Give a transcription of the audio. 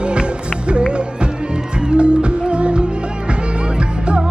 Crazy to believe.